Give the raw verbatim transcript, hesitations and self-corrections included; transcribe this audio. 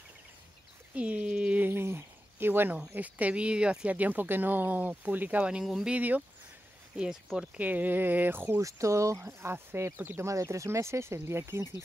Y, y bueno, este vídeo hacía tiempo que no publicaba ningún vídeo y es porque justo hace poquito más de tres meses, el día quince.